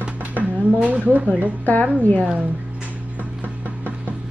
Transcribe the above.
Mới uống thuốc hồi lúc 8 giờ.